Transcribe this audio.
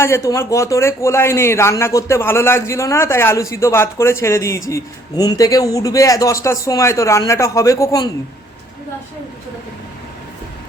যে তোমার গতরে কোলাই নেই, রান্না করতে ভালো লাগছিল না, তাই আলু সিদ্ধ ভাত করে ছেড়ে দিয়েছি। ঘুম থেকে উঠবে 10টার সময়, তো রান্নাটা হবে কখন? 10টায় উঠি, ছোটো থেকে।